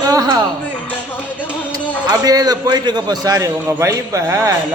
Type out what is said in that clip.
ஆஹா. அப்படியே இதை போயிட்டு இருக்கப்போ சார் உங்கள் வைப்பை.